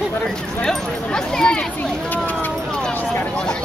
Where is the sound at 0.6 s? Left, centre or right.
Centre.